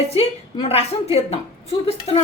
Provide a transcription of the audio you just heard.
రసం తీద్దాం, చూపిస్తున్నాను.